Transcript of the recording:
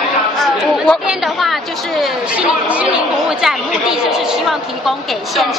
我们这边的话就是心灵服务站，目的就是希望提供给现。